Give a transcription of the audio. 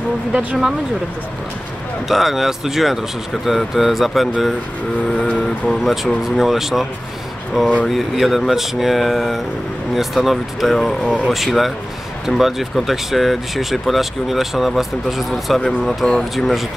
Było widać, że mamy dziury w zespole. No tak, no ja studziłem troszeczkę te zapędy po meczu z Unią Leszno. Bo jeden mecz nie stanowi tutaj o sile. Tym bardziej w kontekście dzisiejszej porażki Unii Leszno na własnym torze z Wrocławiem, no to widzimy, że